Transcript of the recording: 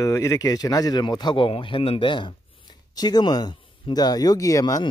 이렇게 전하지를 못하고 했는데, 지금은 이제 여기에만.